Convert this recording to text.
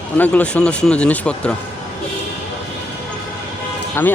অনেকগুলো সুন্দর সুন্দর জিনিসপত্র। আমি।